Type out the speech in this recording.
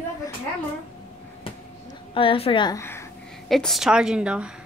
You have a camera. Oh, I forgot. It's charging though.